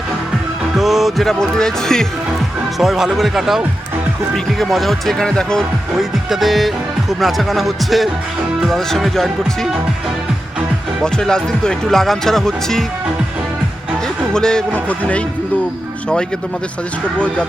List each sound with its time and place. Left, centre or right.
0.8 s speech: centre
2.7 s speech: centre
6.0 s speech: centre
11.0 s speech: centre
14.3 s speech: centre
17.2 s speech: centre